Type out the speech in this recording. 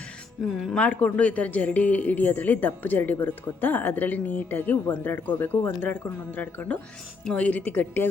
ಮಾಡಿಕೊಂಡು ಈ ಥರ ಜರಡಿ ಹಿಡಿಯೋದ್ರಲ್ಲಿ ದಪ್ಪ ಜರಡಿ ಬರುತ್ತೆ ಗೊತ್ತಾ, ಅದರಲ್ಲಿ ನೀಟಾಗಿ ಒಂದ್ರಾಡ್ಕೋಬೇಕು. ಒಂದ್ರಾಡ್ಕೊಂಡು ಒಂದ್ರಾಡ್ಕೊಂಡು ಈ ರೀತಿ ಗಟ್ಟಿಯಾಗಿ.